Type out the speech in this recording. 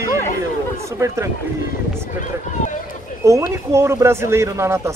Super tranquilo, super tranquilo. O único ouro brasileiro na natação.